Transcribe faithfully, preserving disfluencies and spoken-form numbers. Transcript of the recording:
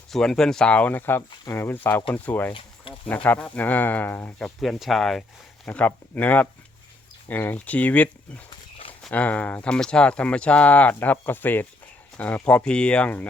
สวนเพื่อนสาวนะครับเอ่อเพื่อนสาวคนสวย นะครับอ่ากับเพื่อนชายนะครับนะครับ เอ่อชีวิต อ่าธรรมชาติธรรมชาตินะครับเกษตรเอ่อพอเพียง